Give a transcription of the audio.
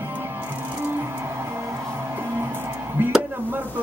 Viviana Marto.